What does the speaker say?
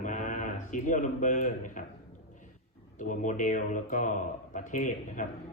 มา serial number นะครับ ตัวโมเดลแล้วก็ประเทศนะครับ